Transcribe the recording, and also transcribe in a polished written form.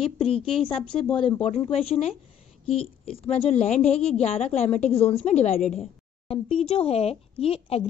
ये प्री के हिसाब से बहुत इंपॉर्टेंट क्वेश्चन है कि इसमें जो लैंड है ये 11 क्लाइमेटिक जोन्स में डिवाइडेड है। एमपी जो है ये।